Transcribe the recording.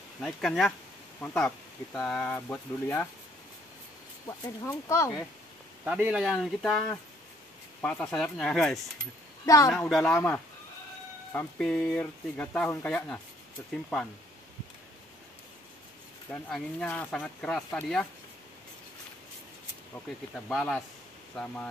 Naikkan ya. Mantap. Kita buat dulu ya. Buat dari Hong Kong. Oke. Tadi layangan kita patah sayapnya guys. Karena udah lama. Hampir 3 tahun kayaknya tersimpan. Dan anginnya sangat keras tadi ya. Oke, kita balas sama.